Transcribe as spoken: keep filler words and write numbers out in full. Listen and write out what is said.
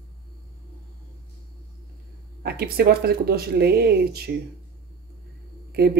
Aqui você gosta de fazer com doce de leite, aquele